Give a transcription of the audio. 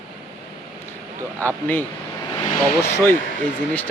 তো আপনি অবশ্যই এই জিনিসটা।